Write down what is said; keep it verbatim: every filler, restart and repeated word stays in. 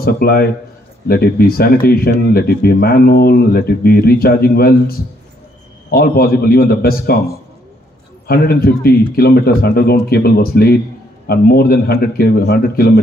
Supply, let it be sanitation, let it be manhole, let it be recharging wells, all possible. Even the BESCOM, one hundred fifty kilometers underground cable was laid and more than one hundred, one hundred kilometers.